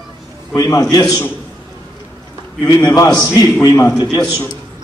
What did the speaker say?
Koji ima djecu i u ime vas svi koji imate djecu.